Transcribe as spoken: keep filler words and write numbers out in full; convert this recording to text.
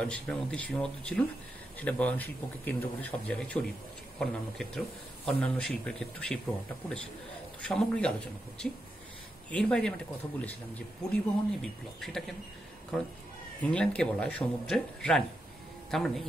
শিল্পের মধ্যে সীমাবদ্ধ ছিল না, সেটা বয়ন শিল্পকে কেন্দ্র করে সব জায়গায় ছড়িয়ে পড়েছিল। অন্যান্য ক্ষেত্রেও, অন্যান্য শিল্পের ক্ষেত্রেও সেই প্রভাবটা পড়েছে। তো সামগ্রিক আলোচনা করছি। এর বাইরে আমি একটা কথা বলেছিলাম যে পরিবহনে বিপ্লব, সেটা কেন? কারণ ইংল্যান্ডকে বলা হয় সমুদ্রের রানী, তার মানে।